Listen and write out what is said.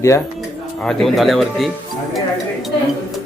द्या. हा जेवण झाल्यावरती.